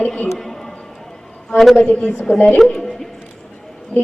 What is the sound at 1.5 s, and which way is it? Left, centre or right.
Speech, centre.